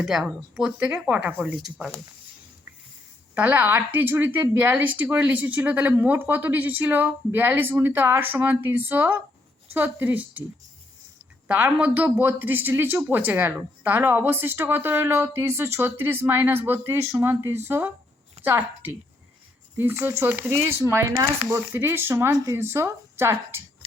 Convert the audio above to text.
দেওয়া হলো, প্রত্যেকে কটা করে লিচু পাবে? তাহলে 8টি ঝুড়িতে 42টি করে লিচু ছিল, তাহলে মোট কত লিচু ছিল? 42 গুণিত 8 সমান 336টি। তার মধ্যে 32টি লিচু পচে গেল, তাহলে অবশিষ্ট কত রইল? 336 মাইনাস 32 সমান 304টি। 336 মাইনাস 32 সমান 304টি।